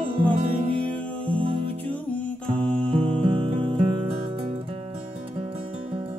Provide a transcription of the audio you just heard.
Là tình yêu chúng ta.